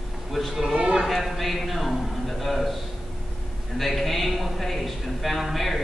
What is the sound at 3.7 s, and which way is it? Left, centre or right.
Speech, centre.